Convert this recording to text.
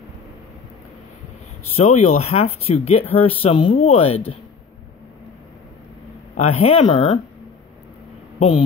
So you'll have to get her some wood, a hammer, boom,